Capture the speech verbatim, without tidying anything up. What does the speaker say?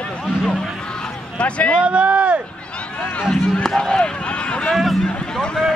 ¡Nueve!